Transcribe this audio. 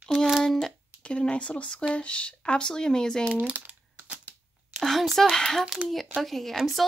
And give it a nice little squish. Absolutely amazing. I'm so happy. Okay, I'm still